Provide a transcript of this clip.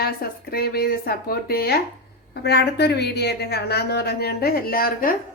Subscribe ചെയ്ത് support ചെയ്യുക. അപ്പോൾ അടുത്തൊരു വീഡിയോ ആയിട്ട് കാണാമെന്ന് പറഞ്ഞുകൊണ്ട് എല്ലാവർക്കും.